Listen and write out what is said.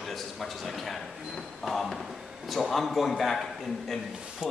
This as much as I can. So I'm going back and pulling.